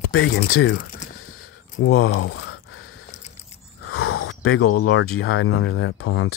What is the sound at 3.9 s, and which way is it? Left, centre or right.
Speech, left.